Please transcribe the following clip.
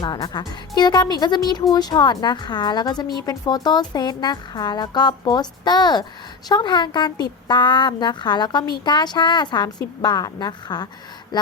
เรานะคะ กิจกรรมอีกก็จะมี two shot นะคะ แล้วก็จะมีเป็น photo set นะคะ แล้วก็โปสเตอร์ ช่องทางการติดตามนะคะ แล้วก็มีกาชา 30 บาทนะคะ